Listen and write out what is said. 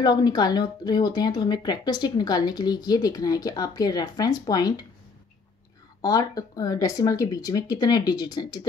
Log निकालने रहे होते हैं तो हमें करैक्टरिस्टिक निकालने के लिए ये देखना है कि आपके रेफरेंस पॉइंट और डेसिमल के बीच में कितने डिजिट्स हैं।